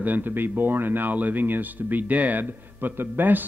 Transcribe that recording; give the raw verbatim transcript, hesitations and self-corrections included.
Than to be born and now living is to be dead, but the best.